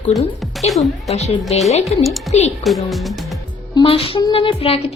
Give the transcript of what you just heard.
করুন এবং পাশের বেল আইকনে ক্লিক করুন। মাশরুম নামের প্রাকৃতিক।